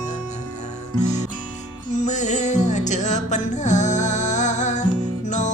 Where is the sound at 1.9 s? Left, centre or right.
Left.